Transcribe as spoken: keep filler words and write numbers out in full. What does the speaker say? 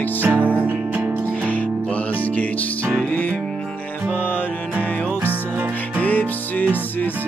Vazgeçtim ne var ne yoksa hepsi sizin.